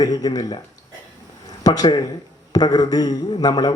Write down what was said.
ആഗ്രഹിക്കുന്നില്ല. പക്ഷേ പ്രകൃതി നമ്മളെ.